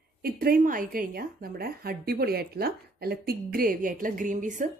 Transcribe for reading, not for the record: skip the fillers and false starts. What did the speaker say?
ഇത്രയും ആയി കഴിഞ്ഞാൽ നമ്മുടെ അടിപൊളിയായിട്ടുള്ള നല്ല തിക്ക് ഗ്രേവി ആയിട്ടുള്ള ഗ്രീൻ പീസ്.